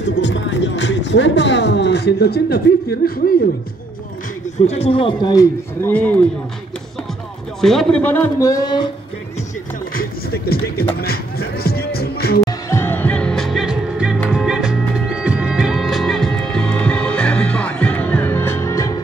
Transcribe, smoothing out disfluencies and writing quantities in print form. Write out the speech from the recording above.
Opa, 180-50, re jodido. Escuchá Corrupt ahí, re. Se va preparando.